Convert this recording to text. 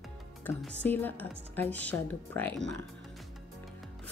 Concealer as eyeshadow primer.